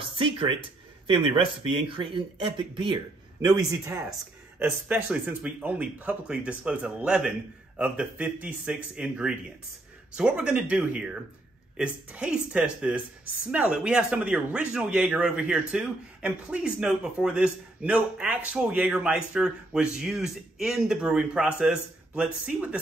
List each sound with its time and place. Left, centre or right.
0.0 s a man's voice: right; by 22.8 s centre